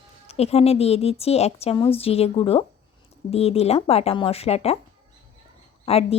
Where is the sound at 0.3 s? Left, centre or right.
Left.